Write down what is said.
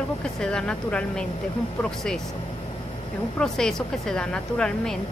Algo que se da naturalmente, es un proceso. Es un proceso que se da naturalmente.